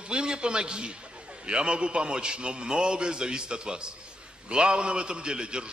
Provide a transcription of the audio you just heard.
Вы мне помоги. Я могу помочь, но многое зависит от вас. Главное в этом деле держать.